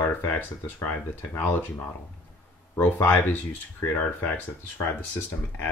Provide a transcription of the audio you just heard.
Artifacts that describe the technology model. Row 5 is used to create artifacts that describe the system.